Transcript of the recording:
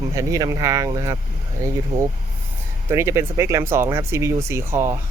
แผนที่นำทางนะครับ อันนี้ YouTube ตัวนี้จะเป็นสเปคแรม2นะครับ CPU 4 core.